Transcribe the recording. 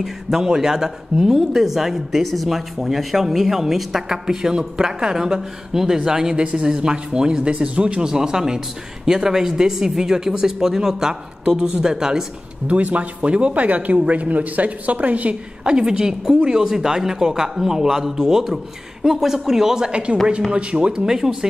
Dá uma olhada no design desse smartphone. A Xiaomi realmente está caprichando pra caramba no design desses smartphones, desses últimos lançamentos. E através desse vídeo aqui vocês podem notar todos os detalhes do smartphone. Eu vou pegar aqui o Redmi Note 7 só pra gente, a nível de curiosidade, né, colocar um ao lado do outro. E uma coisa curiosa é que o Redmi Note 8, mesmo sendo